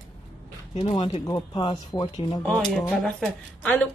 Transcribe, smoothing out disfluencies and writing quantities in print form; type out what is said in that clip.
You don't want it go past 14 or go. Oh yeah, because I said, and